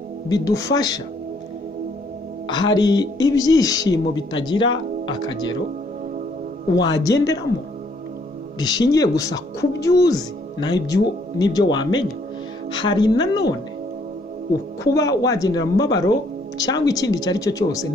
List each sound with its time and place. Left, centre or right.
0.3 s speech: centre
2.4 s speech: centre
6.7 s speech: centre
8.5 s speech: centre
15.0 s speech: centre